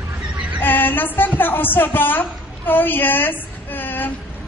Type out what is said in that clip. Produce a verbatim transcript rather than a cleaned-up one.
E, następna osoba to jest e,